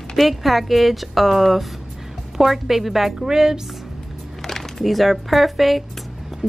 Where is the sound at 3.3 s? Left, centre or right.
Centre.